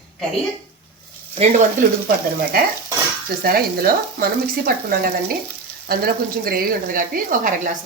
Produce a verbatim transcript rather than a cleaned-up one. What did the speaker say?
Curry రెండు వంతులు ఉడికిపోద్ది అనమాట. చూసారా, ఇందులో మనం మిక్సీ పట్టుకున్నాం కదండి, అందులో కొంచెం గ్రేవీ ఉంటుంది కాబట్టి ఒక అర గ్లాస్.